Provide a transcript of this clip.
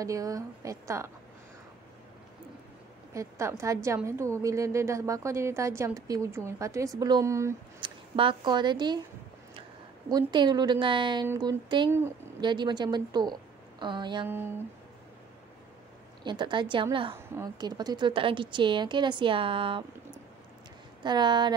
Dia petak. Petak tajam macam tu. Bila dia dah bakar, dia tajam tepi hujung. Patutnya sebelum bakar tadi, gunting dulu dengan gunting jadi macam bentuk yang tak tajam lah. Okey, lepas tu kita letakkan keychain. Okey, dah siap. Tada.